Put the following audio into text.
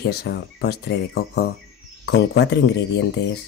Delicioso postre de coco con 4 ingredientes.